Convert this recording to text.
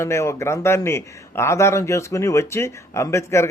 అనే ఒక గ్రంథాన్ని ఆధారం చేసుకుని వచ్చి అంబేద్కర్.